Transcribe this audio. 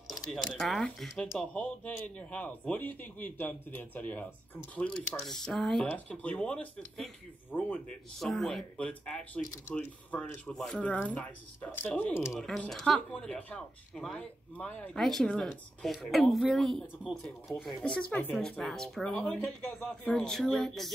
Let's see how they Back. react. We spent the whole day in your house. What do you think we've done to the inside of your house? Completely furnished. Side. Yeah? Completely. You want us to think you've ruined it in some way, but it's actually completely furnished with like the nicest stuff. So Jake, and top. Jake wanted a couch. My idea is that it's pool table. It's a pool table. Pool table. This is my first Bass Pro one. I'm gonna cut you guys off here. For Truex.